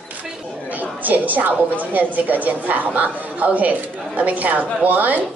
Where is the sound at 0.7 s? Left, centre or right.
Right.